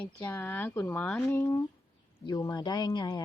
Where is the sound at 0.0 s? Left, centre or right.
Centre.